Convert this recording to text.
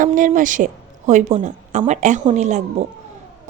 সামনের মাসে হইব না, আমার এখনই লাগবো।